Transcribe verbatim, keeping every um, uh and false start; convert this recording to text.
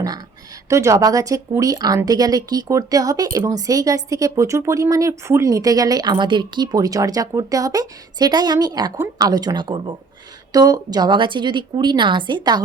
না। তো জবা গাছে কুড়ি আনতে গেলে কি করতে হবে এবং সেই গাছ থেকে প্রচুর পরিমাণের ফুল নিতে গেলে আমাদের কি পরিচর্যা করতে হবে, সেটাই আমি এখন আলোচনা করব। তো জবা গাছে যদি কুড়ি না আসে তাহলে।